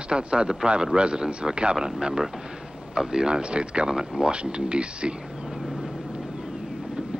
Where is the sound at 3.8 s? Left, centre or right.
Right.